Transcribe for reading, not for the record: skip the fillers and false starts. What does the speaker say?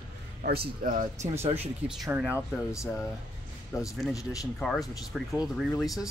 RC Team Associated keeps churning out those vintage edition cars, which is pretty cool, the re-releases.